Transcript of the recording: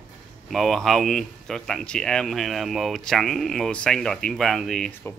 Màu hồng cho tặng chị em, hay là màu trắng, màu xanh, đỏ, tím, vàng gì.